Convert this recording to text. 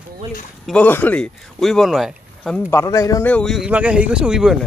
বগলী উৰিব নোৱাৰে। আমি বাটত আহি থাকোঁতে উই ইমানকৈ হেৰি কৰিছোঁ, উৰিবই নোৱাৰে।